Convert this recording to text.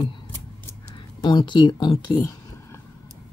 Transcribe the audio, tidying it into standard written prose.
Oinky, oinky.